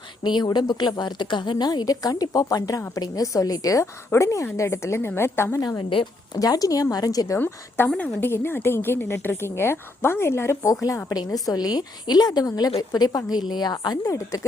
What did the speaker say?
நீ என் உடம்புக்குள்ள வரதுக்காக நான் இதை கண்டிப்பாக பண்ணுறேன் அப்படின்னு சொல்லிட்டு உடனே அந்த இடத்துல நம்ம தமனா வந்து ஜார்ஜினியா மறைஞ்சதும் தமனா வந்து என்ன அத்தை இங்கே நின்றுட்டு இருக்கீங்க, வாங்க எல்லாரும் போகலாம் அப்படின்னு சொல்லி இல்லாதவங்களை புதைப்பாங்க இல்லையா, அந்த இடத்துக்கு.